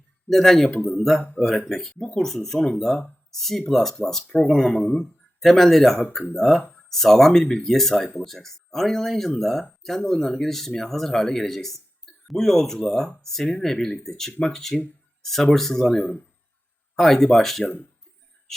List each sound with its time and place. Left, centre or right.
0.3 s speech: centre
16.0 s speech: centre
16.9 s speech: centre